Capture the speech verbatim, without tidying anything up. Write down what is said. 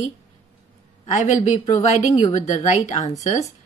I will be providing you with the right answers.